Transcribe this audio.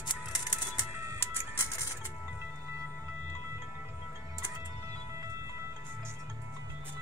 (no speech)